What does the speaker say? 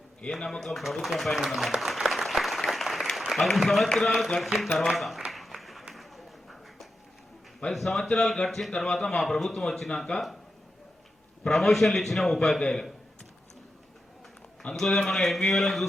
ఏ నమ్మకం ప్రభుత్వం పైన ఉన్న నమ్మకం. 10 సంవత్సరాలు గడిచిన తర్వాత, 10 సంవత్సరాలు గడిచిన తర్వాత మా ప్రభుత్వం వచ్చినాక ప్రమోషన్లు ఇచ్చిన ఉపాధ్యాయులకు. అందుకోసం మనం ఎంఈఓలను.